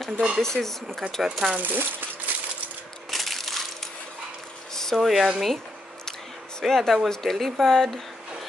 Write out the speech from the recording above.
And then this is mkate wa tambi. So yummy. So yeah, that was delivered.